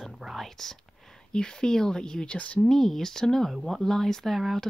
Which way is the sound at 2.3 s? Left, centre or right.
Left.